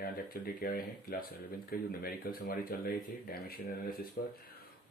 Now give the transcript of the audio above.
Lecture लेके आए हैं क्लास 11 के जो न्यूमेरिकल्स हमारे चल रहे थे डायमेंशन एनालिसिस पर।